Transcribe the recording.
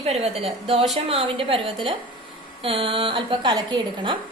പരുവത്തിൽ, ദോശ മാവിന്റെ പരുവത്തിൽ അല്പം കലക്കിയെടുക്കണം.